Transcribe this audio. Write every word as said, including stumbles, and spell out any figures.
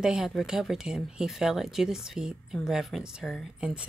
They had recovered him, he fell at Judith's feet and reverenced her, and said,